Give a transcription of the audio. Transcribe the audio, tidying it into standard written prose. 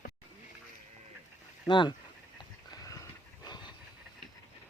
นั่น